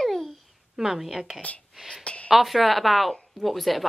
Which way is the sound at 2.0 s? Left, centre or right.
Left.